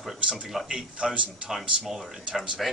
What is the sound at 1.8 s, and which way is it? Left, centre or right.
Speech, centre.